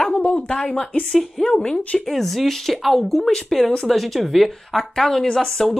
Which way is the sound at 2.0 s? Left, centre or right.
Centre.